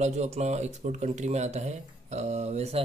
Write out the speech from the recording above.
जो अपना export country में आता है वैसा।